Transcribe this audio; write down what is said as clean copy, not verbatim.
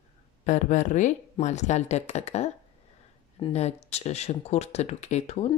በርበሬ ማለት ያልደቀቀ፣ ነጭ ሽንኩርት ዱቄቱን።